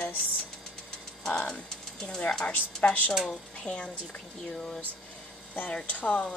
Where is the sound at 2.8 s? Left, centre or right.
Left.